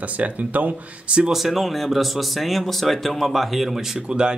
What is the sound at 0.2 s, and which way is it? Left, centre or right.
Speech, right.